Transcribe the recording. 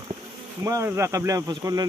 ما نراقب لهم parce que.